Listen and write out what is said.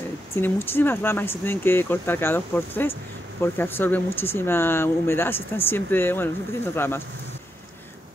Tiene muchísimas ramas y se tienen que cortar cada dos por tres porque absorben muchísima humedad, se están siempre, bueno, siempre tienen ramas.